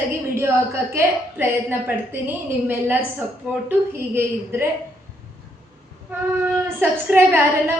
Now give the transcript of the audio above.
Video ಹಾಕೋಕ್ಕೆ ಪ್ರಯತ್ನ ಪಡ್ತೀನಿ. ನಿಮ್ಮೆಲ್ಲರ ಸಪೋರ್ಟು ಹೀಗೆ ಇದ್ದರೆ. ಸಬ್ಸ್ಕ್ರೈಬ್ ಯಾರೆಲ್ಲ.